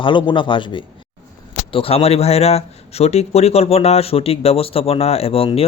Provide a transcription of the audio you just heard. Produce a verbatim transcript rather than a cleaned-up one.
ভালো মুনাফা আসবে। তো খামারি ভাইরা, সঠিক পরিকল্পনা, সঠিক ব্যবস্থাপনা এবং।